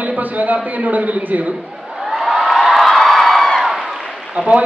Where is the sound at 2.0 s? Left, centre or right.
Centre.